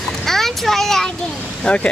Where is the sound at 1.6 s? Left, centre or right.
Left.